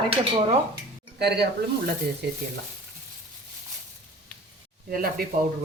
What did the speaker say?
அரைக்க போகிறோம். கருவேப்பிலும் உள்ள சேர்த்திடலாம். இதெல்லாம் அப்படியே பவுட்ரு.